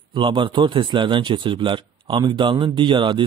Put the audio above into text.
Laborator testlərdən keçiriblər. Amiqdalinin digər adı.